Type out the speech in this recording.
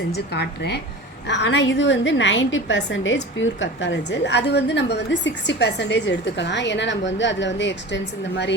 செஞ்சு காட்டுறேன். ஆனால் இது வந்து 90% பியூர் கத்தாழை ஜெல். அது வந்து நம்ம வந்து 60% எடுத்துக்கலாம். ஏன்னா நம்ம வந்து அதில் வந்து எக்ஸ்டென்ஸ் இந்த மாதிரி.